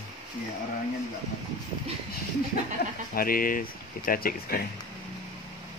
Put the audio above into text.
Ya, orangnya juga mati. Mari kita cek sekarang.